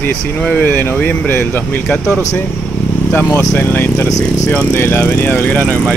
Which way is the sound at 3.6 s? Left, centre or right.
Left.